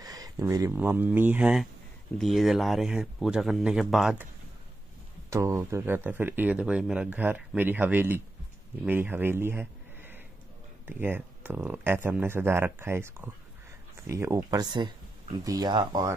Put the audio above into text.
ये मेरी मम्मी है, दिए जला रहे हैं पूजा करने के बाद। तो क्या कहते हैं, फिर ये देखो ये मेरा घर, मेरी हवेली, ये मेरी हवेली है, ठीक है। तो ऐसे हमने सजा रखा है इसको। फिर ये ऊपर से दिया और।